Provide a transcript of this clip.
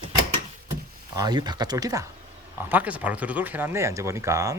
아, 이거 바깥쪽이다. 아, 밖에서 바로 들어오도록 해놨네. 앉아 보니까.